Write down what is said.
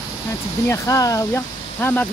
هانت الدنيا خاوية. ها.